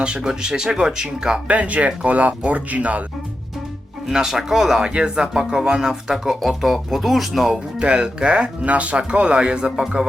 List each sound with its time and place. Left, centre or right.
0.2 s speech: centre
1.5 s speech: right
4.3 s speech: centre
7.8 s speech: right